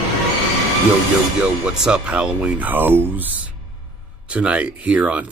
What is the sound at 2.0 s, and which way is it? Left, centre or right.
Speech, right.